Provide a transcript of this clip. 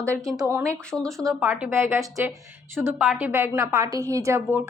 আমাদের কিন্তু অনেক সুন্দর সুন্দর পার্টি ব্যাগ আসছে। শুধু পার্টি ব্যাগ না, পার্টি হিজাব।